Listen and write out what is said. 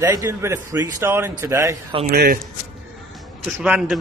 They're doing a bit of freestyling today. I'm gonna just random.